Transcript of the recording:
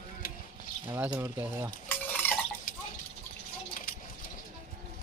વાસણ ઉડકે છે.